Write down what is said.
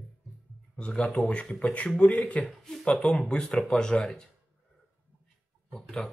Заготовочки под чебуреки и потом быстро пожарить. Вот так.